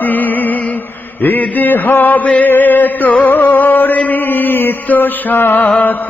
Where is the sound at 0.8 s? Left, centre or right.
Left.